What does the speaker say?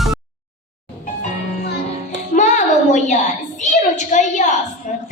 Мамо моя, зірочка ясна.